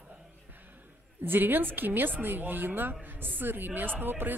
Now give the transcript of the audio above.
Деревенские местные вина, сыры местного производства.